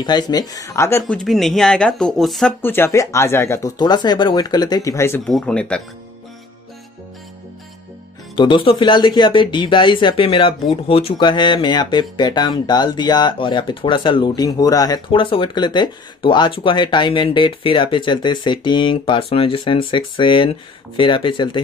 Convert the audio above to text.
Device में अगर कुछ भी नहीं आएगा तो वो सब कुछ यहाँ पे आ जाएगा। तो थोड़ा सा एक बार वेट कर लेते हैं डिवाइस बूट होने तक। तो दोस्तों फिलहाल देखिए यहाँ पे डिवाइस यहाँ पे मेरा बूट हो चुका है। मैं यहाँ पे पैटर्न डाल दिया और यहाँ पे थोड़ा सा लोडिंग हो रहा है, थोड़ा सा वेट कर लेते हैं। तो आ चुका है time and date. फिर यहाँ पे चलते हैं setting, personalisation section, फिर यहाँ पे चलते